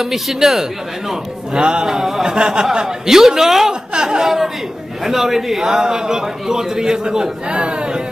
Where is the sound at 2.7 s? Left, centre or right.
Centre.